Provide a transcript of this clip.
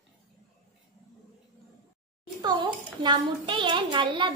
இப்போ நான் முட்டையை நல்லா